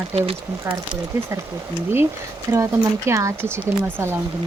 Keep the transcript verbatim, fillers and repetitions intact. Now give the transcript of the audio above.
Table spoon కారపొడి అయితే సరిపోతుంది. తర్వాత మనకి ఆచి చికెన్ మసాలా ఉంటుంది.